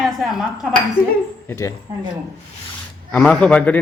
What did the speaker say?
আছে, আমাক খাবা দিছে। সেইটোৱে। সেনেকে ক'ম। আমাৰ সৌভাগ্য।